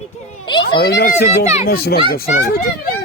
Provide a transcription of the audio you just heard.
Ay oynarken dondurma ısmarlayacağım sana.